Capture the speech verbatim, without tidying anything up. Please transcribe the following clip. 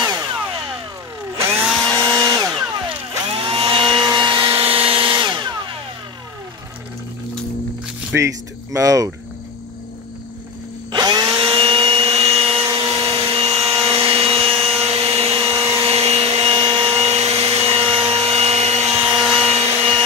Beast mode.